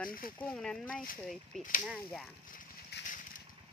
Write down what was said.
วนครูกุ้งนั้นไม่เคยปิดหน้ายาง